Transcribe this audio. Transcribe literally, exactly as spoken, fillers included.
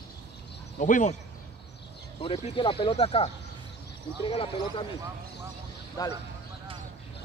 Nos fuimos. Sobrepique la pelota acá. Entrega la pelota a mí. Dale.